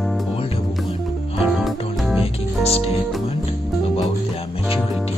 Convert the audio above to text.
Older women are not only making a statement about their maturity.